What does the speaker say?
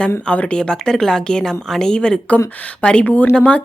அவருடைய பக்தர்களாகிய நம் அனைவருக்கும் பரிபூர்ணமாக.